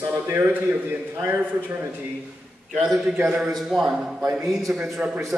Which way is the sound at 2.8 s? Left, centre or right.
Centre.